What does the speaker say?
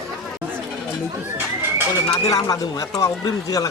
না দিলে আমরা দেবো, এত অগ্রিম জিগা।